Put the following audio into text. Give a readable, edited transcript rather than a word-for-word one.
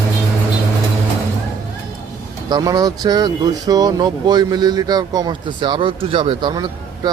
তার মানে হচ্ছে 290 মিলিলিটার কম আসতেছে, আরও একটু যাবে। তার মানে